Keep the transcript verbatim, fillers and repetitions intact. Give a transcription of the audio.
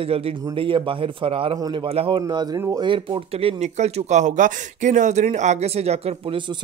जल्दी ढूंढे, ये बाहर फरार होने वाला है। और नाजरीन वो एयरपोर्ट के लिए निकल चुका होगा कि नाजरीन आगे से जाकर पुलिस उसे।